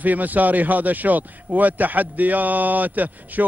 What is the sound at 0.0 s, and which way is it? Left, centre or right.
Speech, right.